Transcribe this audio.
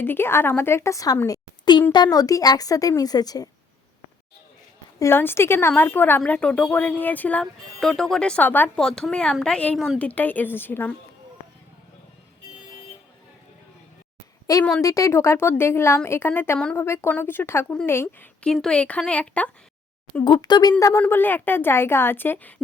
এদিকে আর আমাদের একটা সামনে। তিনটা নদী একসাথে মিশেছে। লঞ্চ থেকে নামার পর আমরা টোটো করে নিয়েছিলাম। টোটো করে সবার প্রথমে আমরা এই মন্দিরটায় এসেছিলাম। এই মন্দিরটায় ঢোকার পর দেখলাম এখানে তেমনভাবে কোনো কিছু ঠাকুর নেই, কিন্তু এখানে একটা গুপ্ত বৃন্দাবন বলে একটা জায়গা আছে।